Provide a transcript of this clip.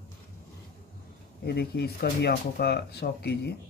ये देखिए, इसका भी आंखों का शौक कीजिए।